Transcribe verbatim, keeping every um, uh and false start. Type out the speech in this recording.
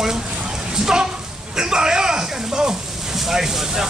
一包两百了啦，干两包，来。